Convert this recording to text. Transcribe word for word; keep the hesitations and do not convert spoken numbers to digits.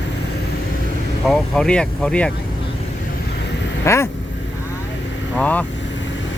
เขาเขาเรียกเขาเรียก ฮะ อ๋อ